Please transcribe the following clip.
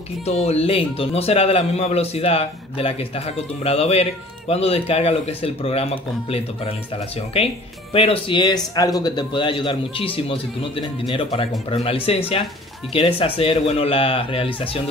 Poquito lento, no será de la misma velocidad de la que estás acostumbrado a ver cuando descarga lo que es el programa completo para la instalación, ¿ok? Pero si es algo que te puede ayudar muchísimo si tú no tienes dinero para comprar una licencia y quieres hacer, bueno, la realización de